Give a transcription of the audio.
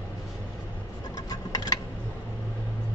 (no speech)